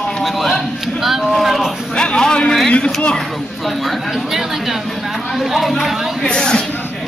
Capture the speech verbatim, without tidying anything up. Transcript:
With what? Um, from, From, from work? Is there like a raffle or drawing?